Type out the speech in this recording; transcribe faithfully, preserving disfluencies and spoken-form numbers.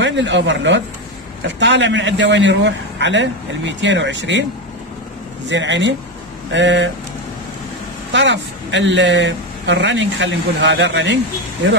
وين ال overload؟ الطالع من عنده وين يروح؟ على ال مئتين وعشرين. زين عيني، آه طرف ال running، خلينا نقول هذا ال running يروح.